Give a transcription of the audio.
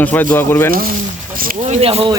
সবাই দোয়া করবেন। ওই দেখো।